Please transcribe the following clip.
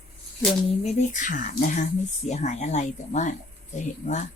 ตัวนี้ไม่ได้ขาดนะคะ ไม่เสียหายอะไรแต่ว่าจะเห็นว่า